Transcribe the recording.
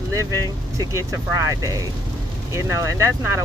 Living to get to Friday, and that's not a